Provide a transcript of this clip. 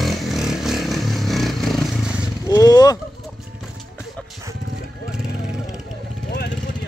โอ้